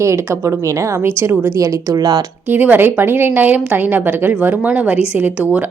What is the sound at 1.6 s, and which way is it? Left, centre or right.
Speech, right.